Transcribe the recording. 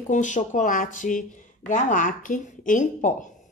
Com chocolate Galak em pó.